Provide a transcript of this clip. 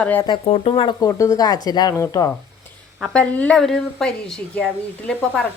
പറയാം, തെക്കോട്ടും വടക്കോട്ടും ഇത് കാച്ചിലാണ് കേട്ടോ. അപ്പം എല്ലാവരും ഇത് പരീക്ഷിക്കുക. വീട്ടിലിപ്പോൾ.